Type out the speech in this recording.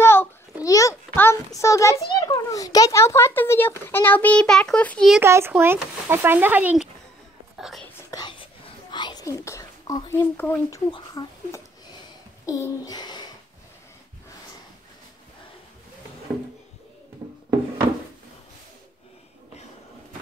So guys, I'll pause the video and I'll be back with you guys when I find the hiding. Okay, so guys, I think I am going to hide in.